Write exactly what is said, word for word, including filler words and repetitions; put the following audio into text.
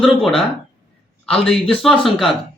కూడా వాళ్ళది విశ్వాసం కాదు.